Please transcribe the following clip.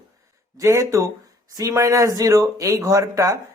যেহেতু C minus zero এই ঘরটা।